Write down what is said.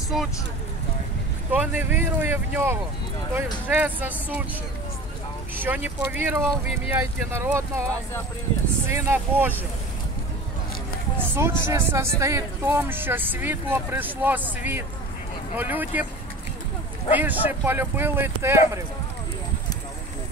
Засуджен. Хто не вірує в нього, той вже засуджен, що не повірував в ім'я Єдинородного Сина Божого. Суд же состоит в том, що світло прийшло в світ, но люди більше полюбили темряву.